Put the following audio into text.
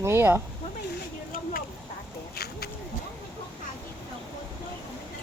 มีเหรอ มันไม่ยืนล่มๆตากแดด